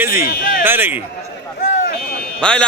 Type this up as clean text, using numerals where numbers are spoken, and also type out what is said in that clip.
KG, তাই নাকি ভাই?